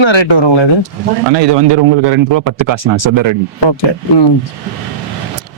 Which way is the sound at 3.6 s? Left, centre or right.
Left.